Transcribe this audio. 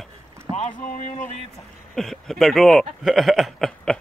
Važno mi v novicah. Tako.